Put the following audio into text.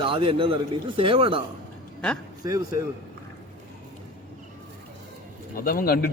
ആദ്യം എന്നാ അറിയില്ല, ഇത് സേവാടാ. Save save. അതവൻ.